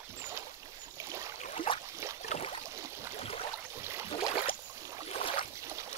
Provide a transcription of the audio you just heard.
(no speech)